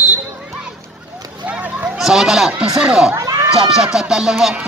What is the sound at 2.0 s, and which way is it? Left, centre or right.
Speech, centre.